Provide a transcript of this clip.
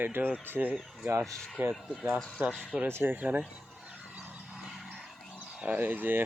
এটা হচ্ছে ঘাস ক্ষেত, ঘাস চাষ করেছে এখানে। আর এই যে।